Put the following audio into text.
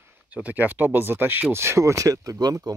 Все-таки автобус затащил сегодня эту гонку.